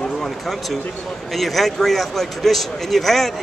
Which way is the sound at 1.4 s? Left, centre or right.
Centre.